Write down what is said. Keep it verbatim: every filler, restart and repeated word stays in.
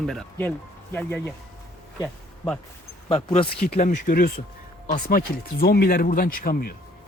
Beraber. Gel gel gel gel. Gel bak. Bak burası kilitlenmiş görüyorsun. Asma kilit. Zombiler buradan çıkamıyor.